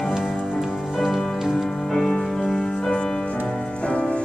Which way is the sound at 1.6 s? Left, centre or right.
Centre.